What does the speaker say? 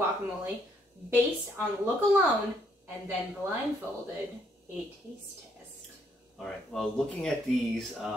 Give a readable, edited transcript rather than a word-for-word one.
Guacamole based on look alone and then blindfolded a taste test. All right, well, looking at these,